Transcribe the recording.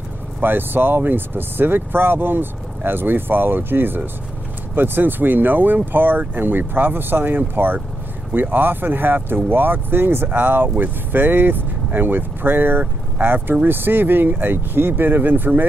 by solving specific problems as we follow Jesus. But since we know in part and we prophesy in part, we often have to walk things out with faith and with prayer after receiving a key bit of information.